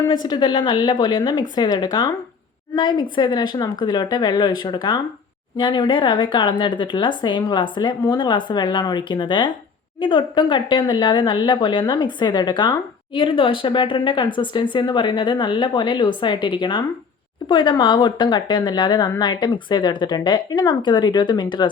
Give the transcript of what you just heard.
വെച്ചിട്ട് ഇതെല്ലാം നല്ല പോലെ ഒന്ന് മിക്സ് ചെയ്തെടുക്കാം. നന്നായി മിക്സ് ചെയ്തതിനു ശേഷം നമുക്കിതിലോട്ട് വെള്ളം ഒഴിച്ചു കൊടുക്കാം. ഞാനിവിടെ റവയ്ക്ക് അളന്നെടുത്തിട്ടുള്ള സെയിം ഗ്ലാസ്സിൽ 3 ഗ്ലാസ് വെള്ളമാണ് ഒഴിക്കുന്നത്. ഇനി ഇതൊട്ടും കട്ടയൊന്നുമില്ലാതെ നല്ല പോലെ ഒന്ന് മിക്സ് ചെയ്തെടുക്കാം. ഈ ഒരു ദോശ ബാറ്ററിന്റെ കൺസിസ്റ്റൻസി എന്ന് പറയുന്നത് നല്ല പോലെ ലൂസായിട്ടിരിക്കണം. ഇപ്പോൾ ഇത് മാവ് ഒട്ടും കട്ടയൊന്നുമില്ലാതെ നന്നായിട്ട് മിക്സ് ചെയ്തെടുത്തിട്ടുണ്ട്. ഇനി നമുക്കിതൊരു 20 മിനിറ്റ്.